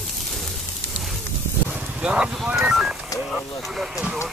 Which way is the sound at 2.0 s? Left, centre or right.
Centre.